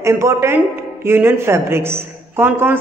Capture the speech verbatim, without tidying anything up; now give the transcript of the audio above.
Important union fabrics कौन कौन?